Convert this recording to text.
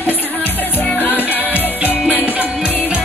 สาประสา เหมือนคนไม่บ้า